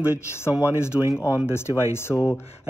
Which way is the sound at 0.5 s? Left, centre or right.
Left.